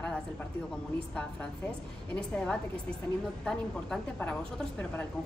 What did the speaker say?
Del Partido Comunista Francés en este debate que estáis teniendo tan importante para vosotros, pero para el conjunto.